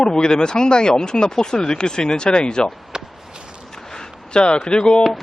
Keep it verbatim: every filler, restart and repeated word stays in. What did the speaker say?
보게 되면 상당히 엄청난 포스를 느낄 수 있는 차량이죠. 자, 그리고.